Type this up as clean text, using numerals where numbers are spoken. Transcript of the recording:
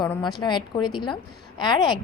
গরম মশলাও অ্যাড করে দিলাম। আর এক।